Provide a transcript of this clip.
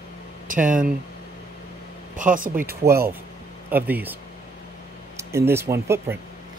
10, possibly 12 of these in this one footprint.